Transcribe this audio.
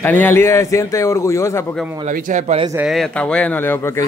La niña Lidia se siente orgullosa porque como la bicha se parece a ella, está bueno, Leo, porque